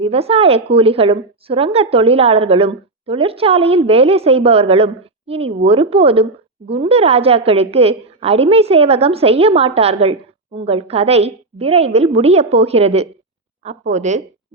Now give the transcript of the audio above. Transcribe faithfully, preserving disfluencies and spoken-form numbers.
விவசாய கூலிகளும் சுரங்கத் தொழிலாளர்களும் தொழிற்சாலையில் வேலை செய்பவர்களும் இனி ஒருபோதும் குண்டு ராஜாக்களுக்கு அடிமை சேவகம் செய்ய மாட்டார்கள். உங்கள் கதை விரைவில் முடியப் போகிறது. அப்போது.